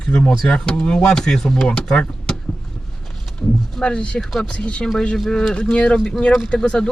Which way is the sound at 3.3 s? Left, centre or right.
Left.